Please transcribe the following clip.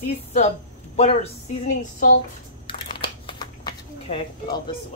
Whatever seasoning salt. Okay, put all this away.